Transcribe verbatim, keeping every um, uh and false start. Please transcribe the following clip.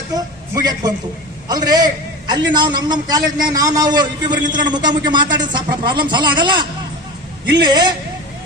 ಮುಗಿಯಕ್ ಬಂತು ಅಲ್ರಿ. ಅಲ್ಲಿ ನಾವು ನಮ್ಮ ನಮ್ಮ ಕಾಲೇಜ್ನಾಗ ನಾವು ನಾವು ಇಬ್ಬಿಬ್ಬರು ನಿಂತ್ಕೊಂಡು ಮುಖಾಮುಖಿ ಮಾತಾಡಿದ ಪ್ರಾಬ್ಲಮ್ ಸಾಲ್ವ್ ಆಗಲ್ಲ ಇಲ್ಲಿ.